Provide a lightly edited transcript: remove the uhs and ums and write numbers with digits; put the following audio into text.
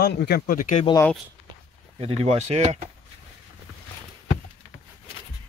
We can put the cable out. Get the device here.